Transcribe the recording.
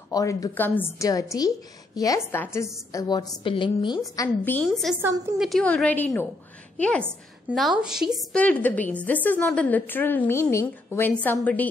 or it becomes dirty. Yes, that is what spilling means. And beans is something that you already know. Yes, now she spilled the beans. This is not the literal meaning when somebody